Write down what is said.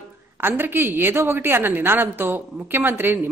అందరికీ ఏదో ఒకటి అన్న నినాదంతో ముఖ్యమంత్రి.